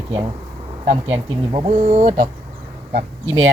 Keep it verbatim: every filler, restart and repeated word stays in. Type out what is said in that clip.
แกงตำแกงกินนี่บ่เบิดดอก กับอีแม่。